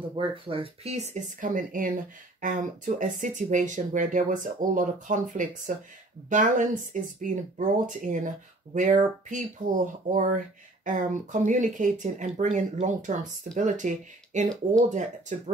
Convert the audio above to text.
The workflow. Peace is coming in to a situation where there was a whole lot of conflicts. Balance is being brought in where people are communicating and bringing long-term stability in order to bring.